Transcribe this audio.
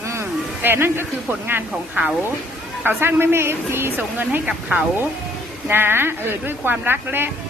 แต่นั่นก็คือผลงานของเขา เขาสร้างแม่แม่ FC ส่งเงินให้กับเขา นะเออด้วยความรักและ